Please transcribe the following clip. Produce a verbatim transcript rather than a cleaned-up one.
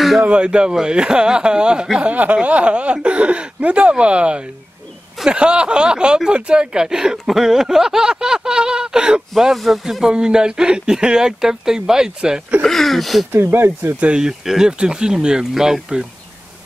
Dawaj, dawaj. No dawaj. Poczekaj. Bardzo przypominasz jak te w tej bajce. Jak te w tej bajce tej, nie w tym filmie małpy.